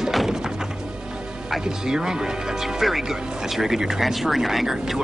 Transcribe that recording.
I can see you're angry. That's very good. That's very good. You're transferring your anger to